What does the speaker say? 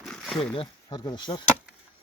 Şöyle arkadaşlar.